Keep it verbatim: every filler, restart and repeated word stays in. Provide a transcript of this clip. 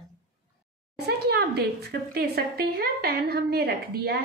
जैसा कि आप देख सकते सकते हैं, पैन हमने रख दिया।